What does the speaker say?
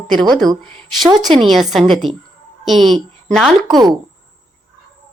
ಹೋಗ್ತಿರುವುದು ಶೋಚನೀಯ ಸಂಗತಿ. ಈ ನಾಲ್ಕು.